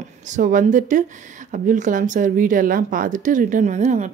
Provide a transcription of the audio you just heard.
So வந்துட்டு Abdul Kalam sir வீடெல்லாம் பார்த்துட்டு ரிட்டர்ன் வந்து நாங்கள்.